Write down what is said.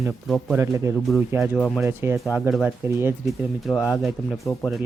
Proper એટલે કે રૂબરૂ ક્યાં જોવા મળે છે? તો આગળ વાત કરીએ એ જ રીતે મિત્રો, આ ગાય તમને પ્રોપર એટલે.